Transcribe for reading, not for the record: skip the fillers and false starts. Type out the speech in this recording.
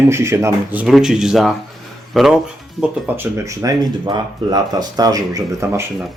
Musi się nam zwrócić za rok, bo to patrzymy przynajmniej 2 lata stażu, żeby ta maszyna.